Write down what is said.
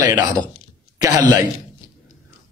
La yidhaahdo ka hadlay.